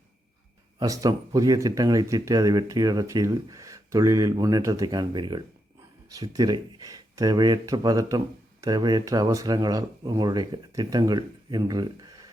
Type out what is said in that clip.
அஸ்தம், புதிய திட்டங்களை தீட்டி அதை வெற்றியடச் செய்து தொழிலில் முன்னேற்றத்தை காண்பீர்கள். சித்திரை, தேவையற்ற பதட்டம், தேவையற்ற அவசரங்களால் உங்களுடைய திட்டங்கள் இன்று.